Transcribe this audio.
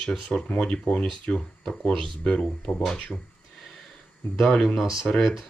Ще сорт Моді повністю також зберу, побачу. Далі у нас Red.